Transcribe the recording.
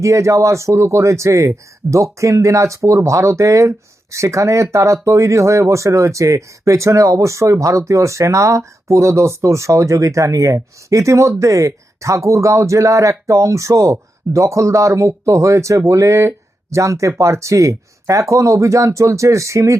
এগিয়ে যাওয়া শুরু করেছে। দক্ষিণ দিনাজপুর ভারতের, সেখানে তারা তৈরি হয়ে বসে রয়েছে। পেছনে অবশ্যই ভারতীয় সেনা পুরোদস্তুর সহযোগিতা নিয়ে। ইতিমধ্যে ঠাকুরগাঁও জেলার একটা অংশ দখলদার মুক্ত হয়েছে বলে জানতে পারছি। এখন অভিযান চলছে সীমিত।